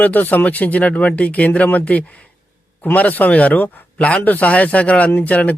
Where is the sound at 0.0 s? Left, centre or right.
Left.